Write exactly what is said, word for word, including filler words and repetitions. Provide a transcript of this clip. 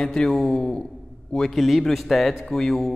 Entre o, o equilíbrio estético e o